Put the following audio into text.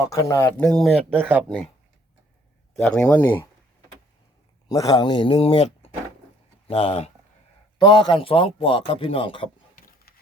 ขนาด1 เมตรนะครับนี่ จากนี้มานี่ มาข้างนี่1 เมตร นะ ต่อกันสองปอกครับพี่น้องครับ